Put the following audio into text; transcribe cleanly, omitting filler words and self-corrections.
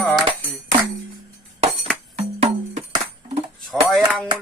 6 আঙুল।